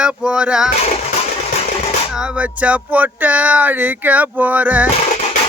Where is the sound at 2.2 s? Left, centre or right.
Right.